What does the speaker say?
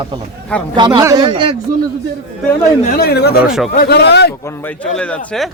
দর্শক, খোকন ভাই চলে যাচ্ছে।